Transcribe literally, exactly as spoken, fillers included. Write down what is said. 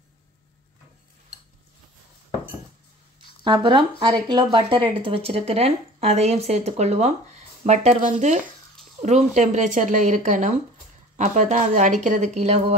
அப்புறம் அரை kilo butter எடுத்து வச்சுருக்கிறேன், அதையும் சேர்த்துக்கொள்வோம். பட்டர் வந்து ரூம் டெம்பரேச்சரில் இருக்கணும், அப்போ தான் அது அடிக்கிறதுக்கு இலகுவாக.